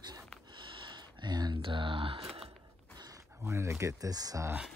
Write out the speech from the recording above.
And I wanted to get this